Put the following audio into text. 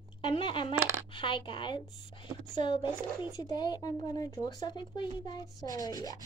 Hi guys. So basically today I'm gonna draw something for you guys, so yeah.